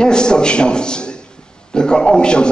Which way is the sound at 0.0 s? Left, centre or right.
Left.